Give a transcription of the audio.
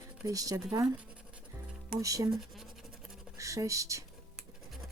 22, 8, 6.